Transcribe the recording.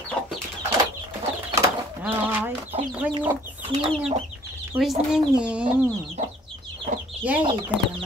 Ai, que bonitinho. Os neném. E aí, dona